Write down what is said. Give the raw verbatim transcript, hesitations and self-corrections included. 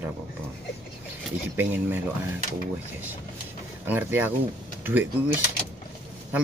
Ora apa-apa. Iki pengen melok aku weh, guys. Ngerti aku dhuwitku wis.